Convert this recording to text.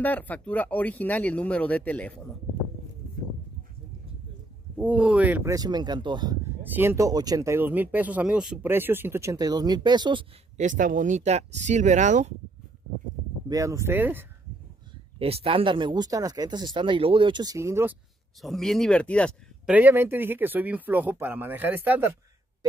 Factura original y el número de teléfono. Uy, el precio me encantó. 182,000 pesos, amigos, su precio, 182,000 pesos. Esta bonita Silverado. Vean ustedes. Estándar, me gustan las camionetas estándar. Y luego de 8 cilindros, son bien divertidas. Previamente dije que soy bien flojo para manejar estándar.